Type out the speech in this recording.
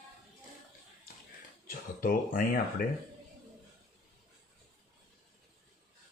ચલો, તો અહીં આપણે.